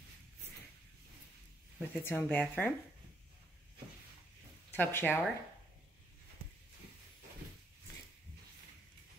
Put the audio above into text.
With its own bathroom, tub shower.